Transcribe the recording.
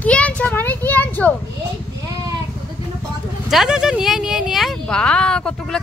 কি আনছো মানে কি আনছো? যা যা যা, নিয়ে আয়, নিয়ে আয়, নিয়ে আয়। বা কতগুলো।